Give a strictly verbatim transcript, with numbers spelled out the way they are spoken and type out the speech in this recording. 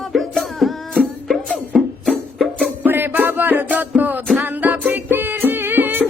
ওরে বাবার যত ধান্দা ফিকিরি।